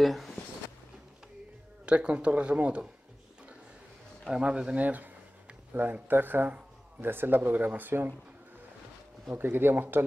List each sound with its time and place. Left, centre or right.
0.0 s speech: centre
1.9 s speech: centre
4.3 s a man's voice: centre
4.7 s speech: right
9.3 s speech: right